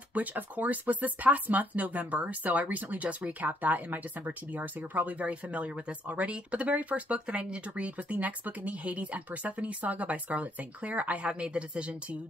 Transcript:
Which of course was this past month, November. So I recently just recapped that in my December TBR, so you're probably very familiar with this already. But the very first book that I needed to read was the next book in the Hades and Persephone saga by Scarlett St. Clair. I have made the decision to